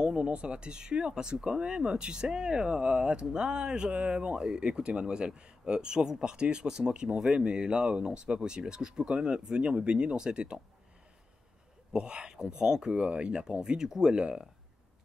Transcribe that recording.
Non, non, ça va, t'es sûr? Parce que quand même, tu sais, à ton âge, bon, écoutez, mademoiselle, soit vous partez, soit c'est moi qui m'en vais, mais là, non, c'est pas possible. Est-ce que je peux quand même venir me baigner dans cet étang? Bon, elle comprend qu'il n'a pas envie, du coup, elle